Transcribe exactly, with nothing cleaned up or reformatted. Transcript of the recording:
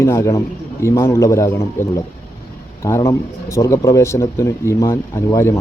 ആകണം, ഈമാനുള്ളവരാകണം എന്നുള്ളത്. കാരണം സ്വർഗപ്രവേശനത്തിന് ഈമാൻ അനിവാര്യമാണ്.